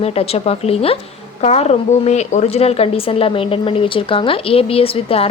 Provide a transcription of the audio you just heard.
Touch-up ஆகலிங்க. Car ரொம்பவுமே original கண்டிஷனில் maintain பண்ணி வச்சுருக்காங்க. ABS with air.